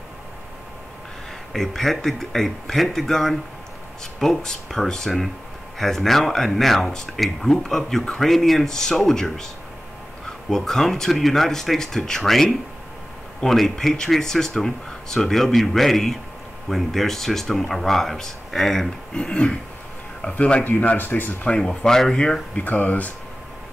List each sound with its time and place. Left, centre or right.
1.5 s speech: centre
10.5 s speech: centre
19.1 s speech: left
20.6 s speech: left
21.5 s speech: centre
22.6 s speech: left